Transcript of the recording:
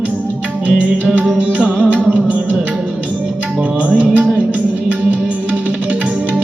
ഈണവും താളവുമായിണങ്ങി.